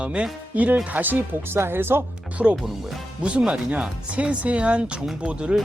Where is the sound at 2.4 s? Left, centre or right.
Right.